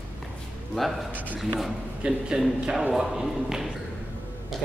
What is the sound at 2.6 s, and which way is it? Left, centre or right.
Speech, centre.